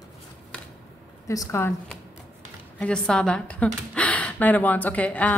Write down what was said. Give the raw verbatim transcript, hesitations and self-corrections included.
This card. I just saw that. Knight of Wands. Okay. Um,